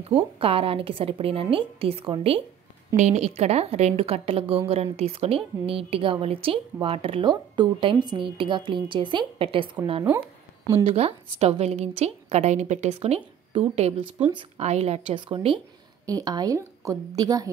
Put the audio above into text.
మీకు కారానికి సరిపడినన్ని తీసుకోండి. నేను ఇక్కడ 2 కట్టల గోంగూరను తీసుకొని నీట్గా వలిచి వాటర్లో 2 టైమ్స్ నీట్గా క్లీన్ చేసి పెట్టేసుకున్నాను. ముందుగా స్టవ్ వెలిగించి కడాయిని పెట్టేసుకొని 2 tablespoons oil add చేసుకోండి. ఈ ఆయిల్ కొద్దిగా